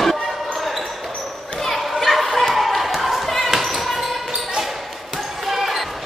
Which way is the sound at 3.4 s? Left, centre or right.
Centre.